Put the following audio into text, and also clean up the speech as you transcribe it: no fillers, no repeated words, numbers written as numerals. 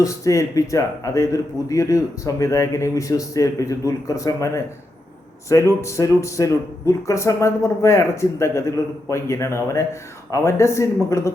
വിശ്വസിച്ച് ഏൽപ്പിച്ച, അതായത് ഒരു പുതിയൊരു സംവിധായകനെ വിശ്വസിച്ച് ഏൽപ്പിച്ച ദുൽഖർ സൽമാന് salute, salute, salute. Dulquer Salman എന്ന് പറഞ്ഞാൽ വേറെ ചിന്താഗതിയുള്ളൊരു പയ്യനാണ്. അവന്റെ സിനിമകൾ.